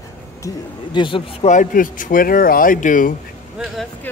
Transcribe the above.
Do you subscribe to his Twitter? I do. Let's get.